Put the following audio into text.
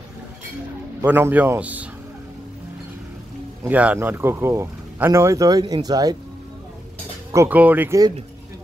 Bonne ambiance. Regarde, noix de coco. Ah no, it's inside. Coco liquide.